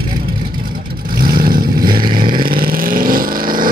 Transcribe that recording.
(no speech)